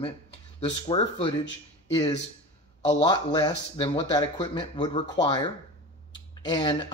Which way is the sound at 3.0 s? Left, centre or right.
Centre.